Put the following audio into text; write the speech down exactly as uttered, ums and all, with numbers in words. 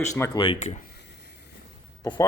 Наклейки. По